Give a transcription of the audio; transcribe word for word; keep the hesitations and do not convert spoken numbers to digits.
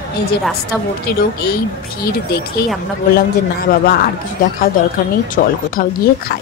এই যে রাস্তা ভর্তি লোক, এই ভিড় দেখেই আমরা বললাম যে না বাবা, আর কিছু দেখার দরকার নেই, চল কোথাও গিয়ে খাই।